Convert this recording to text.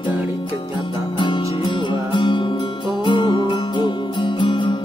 Dari kenyataan jiwaku. Oh.